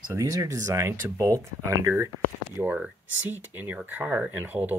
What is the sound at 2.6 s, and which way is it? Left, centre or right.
Speech, right.